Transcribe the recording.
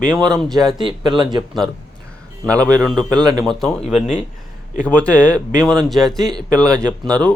భీమవరం జాతి పిల్లని చెప్తున్నారు. 42 పిల్లలండి మొత్తం ఇవన్నీ. ఇకపోతే భీమవరం జాతి పిల్లగా చెప్తున్నారు.